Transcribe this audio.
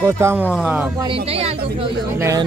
Estamos a 40 y algo, creo yo.